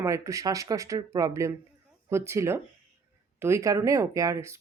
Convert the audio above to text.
আমার একটু শ্বাসকষ্টের প্রবলেম হচ্ছিল, তো ওই কারণে ওকে আর।